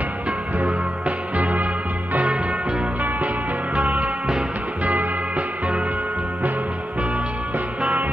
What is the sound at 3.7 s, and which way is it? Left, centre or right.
Music, right.